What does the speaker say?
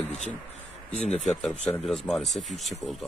Için bizim de fiyatlar bu sene biraz maalesef yüksek oldu.